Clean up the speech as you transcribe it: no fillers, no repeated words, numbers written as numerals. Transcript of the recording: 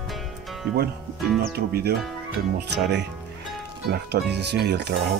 Y bueno, en otro video te mostraré la actualización y el trabajo.